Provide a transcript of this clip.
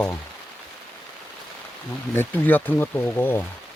메뚜기 같은 것도 오고.